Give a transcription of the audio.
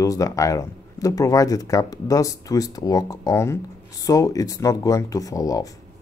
Use the iron. The provided cap does twist lock on, so it's not going to fall off.